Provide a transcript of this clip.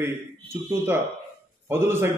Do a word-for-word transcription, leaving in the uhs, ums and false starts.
చుట్టూత పదుల సంఖ్య.